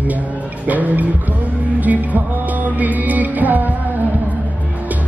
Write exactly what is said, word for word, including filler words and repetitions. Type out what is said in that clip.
อยากเป็นคนที่พอมีค่า